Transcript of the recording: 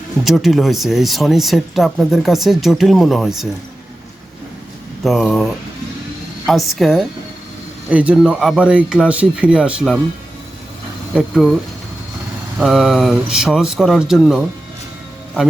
জটিল হয়েছে, এই সনি সেটটা আপনাদের কাছে জটিল মনে হয়েছে। তো আজকে এই জন্য আবার এই ক্লাসেই ফিরে আসলাম একটু সহজ করার জন্য। আমি।